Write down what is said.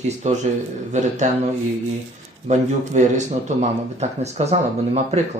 Якийсь теж веретено і бандюк виріс, ну то мама би так не сказала, бо нема прикладу.